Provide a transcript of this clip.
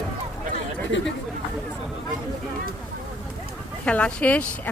খেলা শেষ।